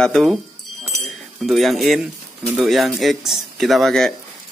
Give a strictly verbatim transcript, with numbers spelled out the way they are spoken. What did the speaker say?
Satu untuk yang in, untuk yang X kita pakai.